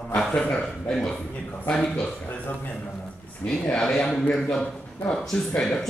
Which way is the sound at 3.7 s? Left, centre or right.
Centre.